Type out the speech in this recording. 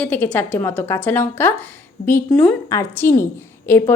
থেকে 4টে মতো কাঁচা লঙ্কা, বিট নুন আর চিনি। এরপর।